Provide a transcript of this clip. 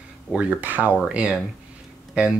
or your power in. And